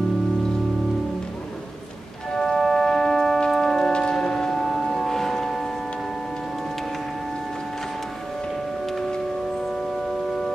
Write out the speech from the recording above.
(no speech)